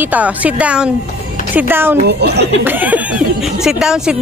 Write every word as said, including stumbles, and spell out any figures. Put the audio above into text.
Dito, sit down. Sit down. Sit down, sit.